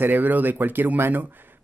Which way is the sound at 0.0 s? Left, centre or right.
Right.